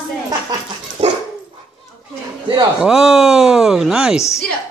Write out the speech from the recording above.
Oh, nice.